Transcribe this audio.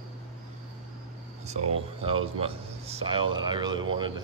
So that was my style that I really wanted to